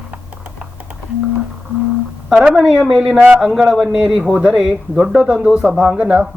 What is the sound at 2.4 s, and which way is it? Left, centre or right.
Speech, centre.